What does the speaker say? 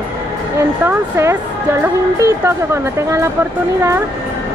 Entonces, yo los invito a que cuando tengan la oportunidad